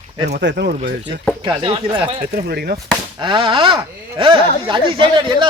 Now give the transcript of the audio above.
மொத்தம் எத்தனை ஒரு கடைசியில எத்தனை ஃபுல் அடிக்கணும்? அஜி சைடு அடி. எல்லா.